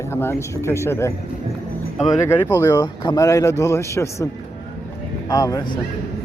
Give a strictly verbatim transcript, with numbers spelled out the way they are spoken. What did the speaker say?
Hemen şu köşede. Ama böyle garip oluyor. Kamerayla dolaşıyorsun. Aa, burası.